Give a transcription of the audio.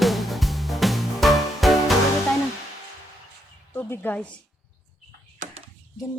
Bili tayo ng tubig, guys. Diyan.